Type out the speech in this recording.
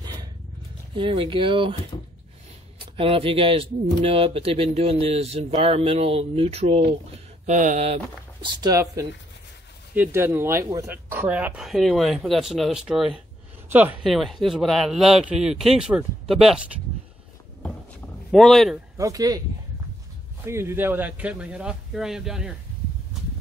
There we go. I don't know if you guys know it, but they've been doing this environmental neutral stuff, and it doesn't light worth a crap. Anyway, but that's another story. So anyway, this is what I love to do. Kingsford, the best. More later. Okay. I can do that without cutting my head off. Here I am down here.